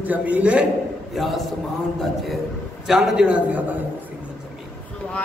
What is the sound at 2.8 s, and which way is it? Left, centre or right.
Speech, centre.